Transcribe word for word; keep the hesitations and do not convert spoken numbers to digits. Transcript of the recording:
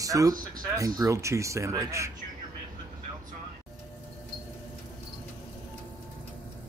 Soup and grilled cheese sandwich.